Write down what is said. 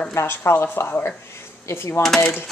Mashed cauliflower. If you wanted